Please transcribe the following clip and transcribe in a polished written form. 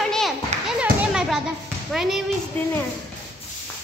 Your name. Tell your name, my brother. My name is Daniel.